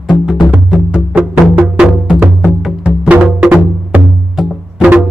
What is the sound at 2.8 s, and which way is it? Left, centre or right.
Music, right.